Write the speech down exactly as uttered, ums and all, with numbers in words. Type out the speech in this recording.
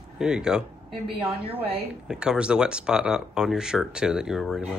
Here you go. And be on your way. It covers the wet spot up on your shirt, too, that you were worried about.